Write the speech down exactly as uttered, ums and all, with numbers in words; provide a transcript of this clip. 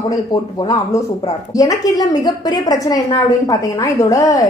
கூட இது போட்டு போகலாம், அவ்வளோ சூப்பரா இருக்கும். எனக்கு இதுல மிகப்பெரிய பிரச்சனை என்ன அப்படின்னு பாத்தீங்கன்னா இதோட